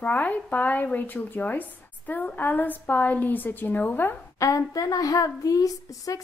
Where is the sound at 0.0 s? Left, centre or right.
Left.